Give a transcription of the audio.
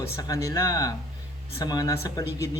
Sa kanila, sa mga nasa paligid.